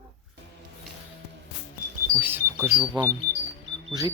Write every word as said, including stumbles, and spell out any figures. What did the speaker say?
Ось покажу вам. Уже.